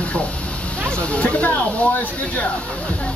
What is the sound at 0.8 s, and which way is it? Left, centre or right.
Speech, left.